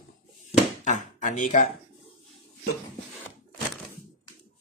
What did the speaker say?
อ่ะ อันนี้ก็